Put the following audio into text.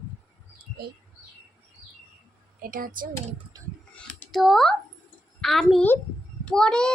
এই এটা হচ্ছে মেয়ে পুতুল। তো আমি পরে।